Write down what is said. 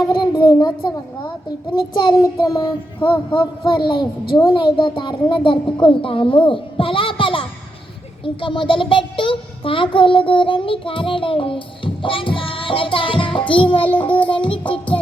పర్యావరణ దినోత్సవంగా పిలుపునిచ్చారు మిత్రమా. Hope for life June 5వ తారీఖున జరుపుకుంటాము. బలా బలా, ఇంకా మొదలుపెట్టు. కాకులు దూరండి కారడవి, తాన తాన. చీమలు దూరండి చిట్ట.